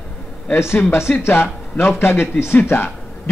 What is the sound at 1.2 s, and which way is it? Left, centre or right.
A man's voice, left.